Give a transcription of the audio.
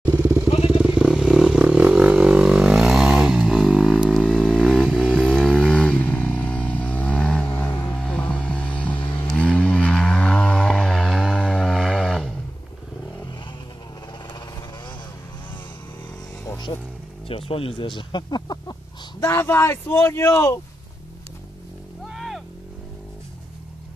Poszedł. Cię słoniu zjeżdża. Dawaj, słoniu!